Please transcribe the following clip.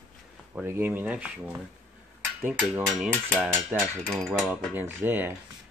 Or they gave me an extra one. I think they go on the inside like that, so it don't rub up against there.